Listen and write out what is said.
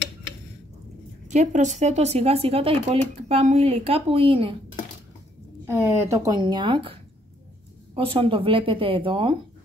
Και προσθέτω σιγά σιγά τα υπόλοιπα μου υλικά που είναι το κονιάκ, όσον το βλέπετε εδώ.